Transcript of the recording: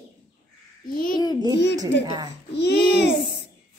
It. Is.